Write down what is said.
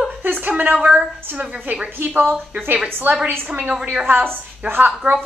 Who's coming over? Some of your favorite people, your favorite celebrities coming over to your house, your hot girlfriend.